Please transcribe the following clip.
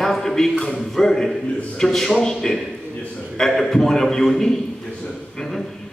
Have to be converted to trust in it at the point of your need. Yes, sir. Mm-hmm.